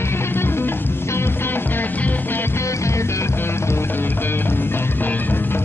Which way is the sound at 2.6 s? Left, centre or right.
Left.